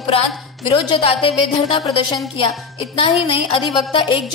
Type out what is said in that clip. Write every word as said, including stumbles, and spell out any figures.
उपरांत विरोध जताते हुए धरना प्रदर्शन किया। इतना ही नहीं, अधिवक्ता एक।